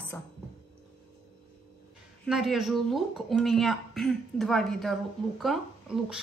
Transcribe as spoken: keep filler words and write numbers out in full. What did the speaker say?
Нарежу лук. У меня два вида лука. Лук.